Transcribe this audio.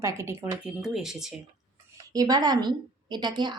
প্যাকেটে করে কিন্তু এসেছে। এবার আমি এটাকে